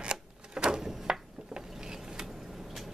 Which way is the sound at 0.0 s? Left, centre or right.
Right.